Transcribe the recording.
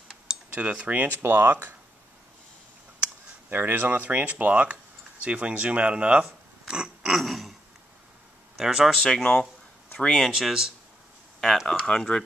To the 3-inch block. There it is on the 3-inch block. See if we can zoom out enough. There's our signal, 3 inches at 100.